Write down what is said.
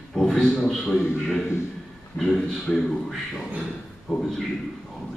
Bo wyznał swoje grzechy, grzechy swojego Kościoła wobec Żydów.